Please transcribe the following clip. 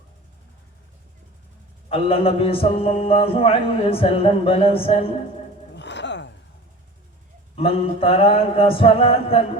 আল্লাহ নবী সাল্লাল্লাহু আলাইহি ওয়াসাল্লাম বলেছেন, মান তারাকা সালাতান।